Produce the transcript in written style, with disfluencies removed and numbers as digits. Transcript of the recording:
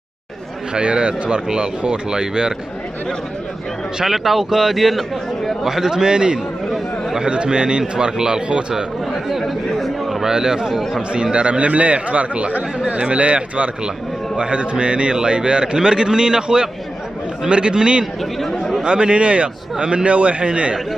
خيرات تبارك الله الخوت، الله يبارك. شحال عطاوك ديالنا؟ 81 81 تبارك الله الخوت، 4050 درهم. الملايح تبارك الله، الملايح تبارك الله، 81 الله يبارك. المرقد منين أخويا؟ المرقد منين؟ من هنايا، من النواحي هنايا.